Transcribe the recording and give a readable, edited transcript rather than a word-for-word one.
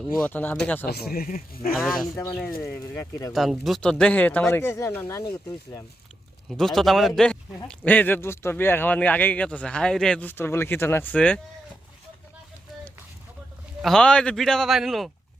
ও তার আবেগ আছে অল্প। তান দুস্ত দেহে তার মানে দুস্ত তার মানে দেহ। এই যে দুস্ত বিয়া খাবার নিয়ে আগে গেছে, হাই রে দুস্ত বলে খিতা নাকছে। হয় যে বিড়া বাবা নিনু।